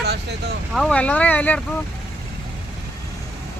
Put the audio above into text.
ಅವು ಎಲ್ಲದ್ರ ಎಲ್ಲಿ ಇರ್ತದ.